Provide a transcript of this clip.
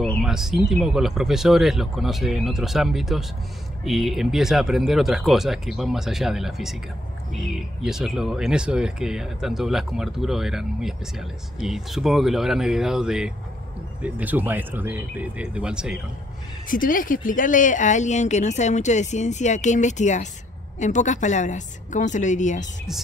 Más íntimo con los profesores, los conoce en otros ámbitos y empieza a aprender otras cosas que van más allá de la física. Y eso es en eso es que tanto Blas como Arturo eran muy especiales. Y supongo que lo habrán heredado de sus maestros de Balseiro, ¿no? Si tuvieras que explicarle a alguien que no sabe mucho de ciencia, ¿qué investigás? En pocas palabras, ¿cómo se lo dirías?